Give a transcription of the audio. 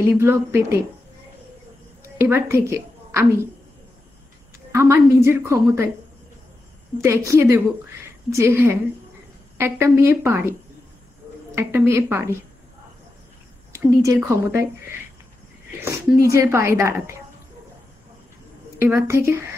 Daily blog পেতে এবার থেকে আমি আমার নিজের ক্ষমতায় দেখিয়ে দেব যে হ্যাঁ, একটা মেয়ে পারে, একটা মেয়ে পারে নিজের ক্ষমতায় নিজের পায়ে দাঁড়াতে। এবার থেকে।